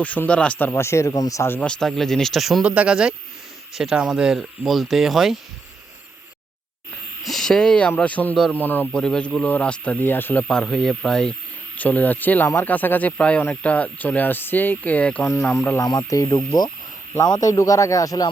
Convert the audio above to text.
খুব সুন্দর রাস্তার পাশে এরকম চাষবাস থাকলে জিনিসটা সুন্দর দেখা যায়, সেটা আমাদের বলতেই হয়। সেই আমরা সুন্দর মনোরম পরিবেশগুলো রাস্তা দিয়ে আসলে পার হয়ে প্রায় চলে যাচ্ছি। লামার কাছাকাছি প্রায় অনেকটা চলে আসছি। এখন আমরা লামাতেই ঢুকবো। লামাতেই ঢুকার আগে আসলে।